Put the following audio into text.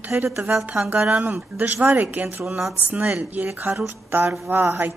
Նյութերը տվյալ թանգարանում դժվար է կենտրոնացնել 300 տարվա հայ։